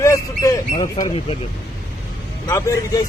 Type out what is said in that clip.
వేస్తుంటే మరొకసారి మీ పేరు చెప్పండి. నా పేరు విజయ్.